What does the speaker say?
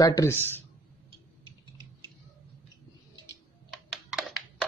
Batteries.